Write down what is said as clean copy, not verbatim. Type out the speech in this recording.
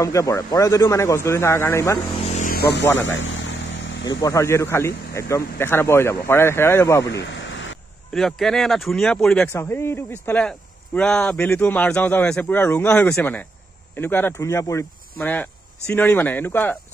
কমকৈ পৰে, পৰে যদিও মানে গছ গছনি থকাৰ কাৰণে ইমান গম পোৱা নাযায়। কিন্তু পথাৰ যিহেতু খালী, একদম দেখা নোপোৱা হৈ যাব, হেৰাই যাব আপুনি। এতিয়া কেনে এটা ধুনীয়া পৰিৱেশ চাওক, সেইটো পিছফালে পুৰা বেলিটো মাৰ যাওঁ যাওঁ হৈ আছে, পুৰা ৰঙা হৈ গৈছে। মানে এনেকুৱা এটা ধুনীয়া মানে চিনাৰী, মানে এনেকুৱা।